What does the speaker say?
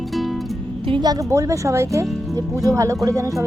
তুমি কি আগে বলবে সবাইকে যে পুজো ভালো করে যেন সবাই।